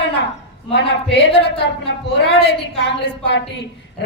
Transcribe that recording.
మన పేదల తరపున పోరాడేది కాంగ్రెస్ పార్టీ.